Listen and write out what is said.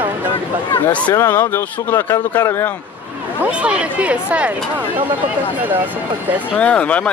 Não é cena não, deu um soco na cara do cara mesmo. Vamos sair daqui? Sério? Vamos. Não, mas acontece melhor, só acontece. É, vai.